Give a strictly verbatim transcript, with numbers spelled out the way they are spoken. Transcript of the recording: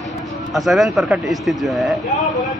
असरगंज प्रखंड स्थित जो है।